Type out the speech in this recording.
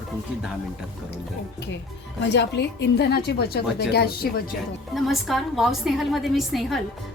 तुमची 10 मिनिटात करून देईल. ओके, म्हणजे आपली इंधनाची बचत होते, गॅसची बचत होते. बचत होते. नमस्कार, वाव स्नेहलमध्ये मी स्नेहल.